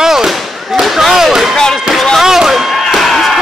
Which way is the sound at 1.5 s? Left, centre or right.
Centre.